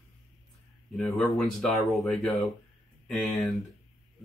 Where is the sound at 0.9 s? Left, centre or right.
Centre.